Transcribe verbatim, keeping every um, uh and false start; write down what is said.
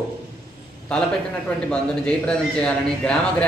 తలపెట్టినటువంటి బంద్ను జయప్రదం చేయాలని గ్రామ గ్రామ.